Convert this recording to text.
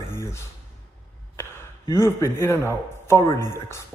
He is. You have been in and out, thoroughly.